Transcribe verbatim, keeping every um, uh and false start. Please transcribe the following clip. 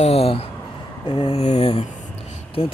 É, tem